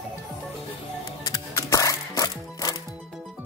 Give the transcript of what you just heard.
(no speech)